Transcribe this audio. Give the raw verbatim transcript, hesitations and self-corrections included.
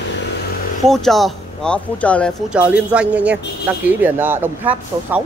Future đó, Future này Future liên doanh nha anh em, đăng ký biển Đồng Tháp số sáu.